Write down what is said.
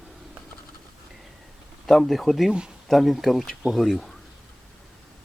Там, де ходив, там він, короче, погорів.